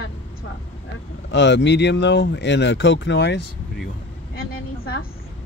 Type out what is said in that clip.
12. Okay. Medium though, and a Coke no ice. What do you want? And any sauce?